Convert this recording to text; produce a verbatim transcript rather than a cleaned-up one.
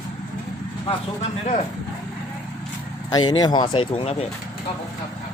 ลาบซุปน้ำเนี่ยเด้อ ไอ้นี่ห่อใส่ถุงนะพี่ ครับผมครับครับ